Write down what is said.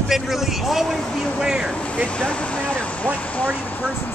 Been released. Always be aware, it doesn't matter what party the person